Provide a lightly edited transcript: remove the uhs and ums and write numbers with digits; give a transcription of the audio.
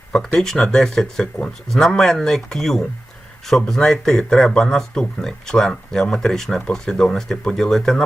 Фактично 10 секунд. Знаменник Q, щоб знайти, треба наступний член геометричної послідовності поділити на